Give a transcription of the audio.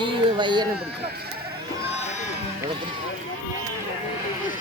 പയ്യനെ പിടിക്കും.